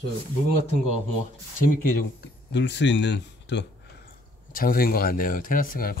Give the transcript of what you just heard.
저 물건 같은 거 뭐 재밌게 좀 놀 수 있는 또 장소인 것 같네요. 테라스가.